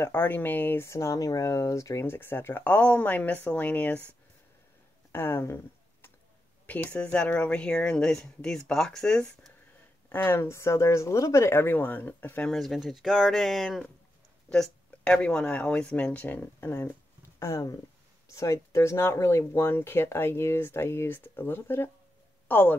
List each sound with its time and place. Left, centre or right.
0.1 s speech: left
0.8 s speech: left
2.0 s speech: left
5.1 s speech: left
6.6 s speech: left; by 9.5 s centre
10.0 s speech: left
12.4 s speech: centre
14.5 s speech: centre; by 16.9 s left
17.4 s speech: left